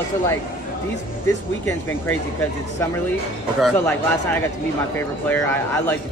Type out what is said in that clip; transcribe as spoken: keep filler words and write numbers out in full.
So like these this weekend's been crazy because it's summer league. Okay. So like last night I got to meet my favorite player. I, I like to.